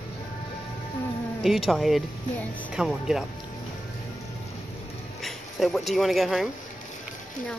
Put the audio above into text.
Are you tired? Yes. Come on, get up. So what, do you want to go home? No.